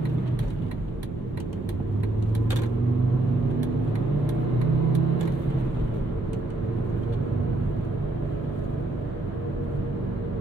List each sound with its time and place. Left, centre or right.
4.6 s vehicle: right